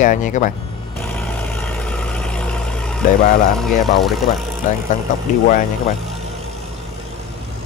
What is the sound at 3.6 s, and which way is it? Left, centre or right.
Speech, centre.